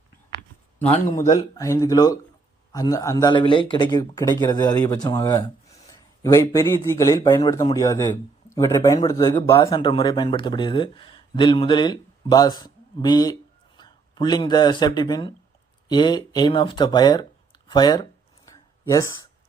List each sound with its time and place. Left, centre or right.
0.8 s speech: left
1.3 s a man's voice: centre
18.5 s a sound: centre